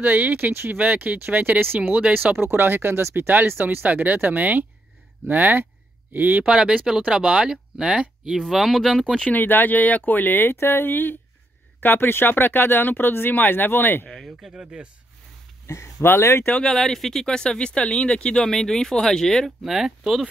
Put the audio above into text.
Aí, quem tiver interesse em muda, é só procurar o Recanto das Pitahayas, estão no Instagram também, né? E parabéns pelo trabalho, né? E vamos dando continuidade aí à colheita e caprichar para cada ano produzir mais, né, Volney? É, eu que agradeço. Valeu então, galera, e fiquem com essa vista linda aqui do amendoim forrageiro, né? Todo